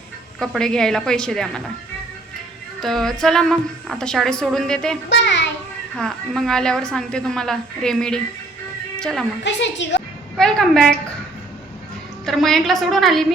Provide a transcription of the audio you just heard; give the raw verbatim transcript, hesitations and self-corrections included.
कपडे घ्यायला पैसे द्या मला. तर चला मग, आता शाळेत सोडून देते. बाय. हां, मग आल्यावर सांगते तुम्हाला रेमेडी. चला मग. कशाची ग? Welcome back. तर मयंकला सोडून आली मी.